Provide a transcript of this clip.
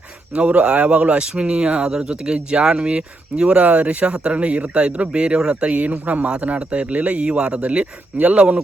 ಅವರು ಯಾವಾಗಲೂ ಅಶ್ವಿನಿ, ಅದರ ಜೊತೆಗೆ ಜಾನ್ವಿ, ಇವರ ರಿಷಾ ಹತ್ರನೇ ಇರ್ತಾ ಇದ್ರು. ಬೇರೆಯವ್ರ ಹತ್ರ ಏನು ಕೂಡ ಮಾತನಾಡ್ತಾ ಇರಲಿಲ್ಲ. ಈ ವಾರದಲ್ಲಿ ಎಲ್ಲವನ್ನು.